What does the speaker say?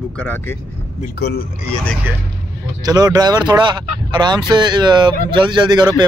Book करा के बिल्कुल ये देखिए। चलो ड्राइवर थोड़ा आराम से जल्दी जल्दी करो।